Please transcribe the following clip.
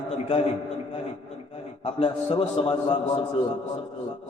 ठिकाणी आपल्या सर्व समाज बांधवांचं.